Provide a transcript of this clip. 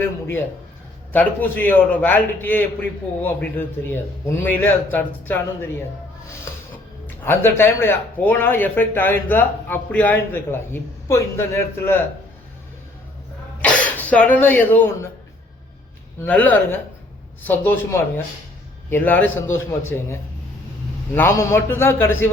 முடியாது. தடுப்பூசியோட வேலிடிட்டியே எப்படி போகும் அப்படின்றது தெரியாது. உண்மையிலே அது தடுத்துச்சானும் தெரியாது. அந்த டைமில் போனால் எஃபெக்ட் ஆயிருந்தா அப்படி ஆயிருந்துருக்கலாம். இப்போ இந்த நேரத்தில் சடனாக ஏதோ ஒன்று. நல்லா இருங்க, சந்தோஷமாக இருங்க, எல்லாரையும் சந்தோஷமாக வச்சுங்க. நாம் மட்டும்தான் கடைசி.